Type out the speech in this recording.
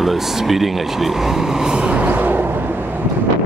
Is speeding actually.